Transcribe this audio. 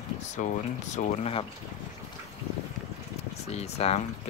0 0 นะครับ 43